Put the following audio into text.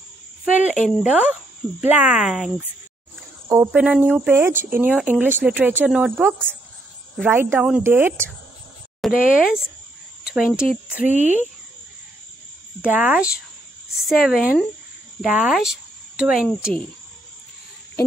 Fill in the blanks. Open a new page in your English literature notebooks. Write down date. Today is 23-7-20. In